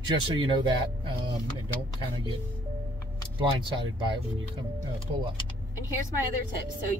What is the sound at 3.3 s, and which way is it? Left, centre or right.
Speech, right.